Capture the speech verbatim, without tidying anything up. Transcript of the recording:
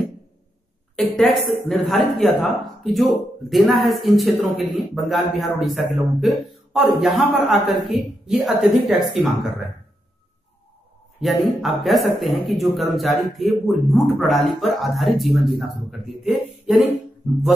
एक टैक्स निर्धारित किया था कि जो देना है इन क्षेत्रों के लिए, बंगाल, बिहार, उड़ीसा के लोगों के, और यहां पर आकर के ये अत्यधिक टैक्स की मांग कर रहे हैं। यानी आप कह सकते हैं कि जो कर्मचारी थे वो लूट प्रणाली पर आधारित जीवन जीना शुरू कर दिए थे, यानी।